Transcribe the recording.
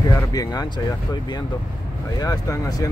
Quedar bien ancha, ya estoy viendo. Allá están haciendo.